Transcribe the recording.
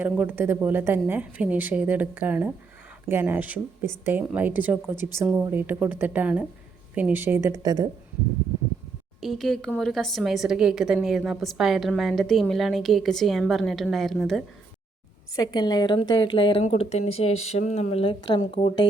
കൊടുത്തതുപോലെ തന്നെ ഫിനിഷ് ചെയ്തെടുക്കുകയാണ്. ഗനാഷും പിസ്തയും white choco ചിപ്സും കൂടിയിട്ട് കൊടുത്തിട്ടാണ് ഫിനിഷ് ചെയ്തെടുത്തത്. ഈ കേക്കും ഒരു കസ്റ്റമൈസ്ഡ് കേക്ക് തന്നെയായിരുന്നു. അപ്പോൾ സ്പൈഡർമാന്റെ തീമിലാണ് ഈ കേക്ക് ചെയ്യാൻ പറഞ്ഞിട്ടുണ്ടായിരുന്നത്. സെക്കൻഡ് ലെയറും തേർഡ് ലെയറും കൊടുത്തതിന് ശേഷം നമ്മൾ ക്രം കോട്ട്.